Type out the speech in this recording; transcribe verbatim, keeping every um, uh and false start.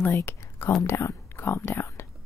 Like, calm down, calm down.